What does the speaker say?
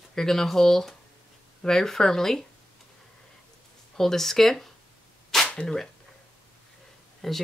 You're gonna hold very firmly, hold the skin, and rip. As you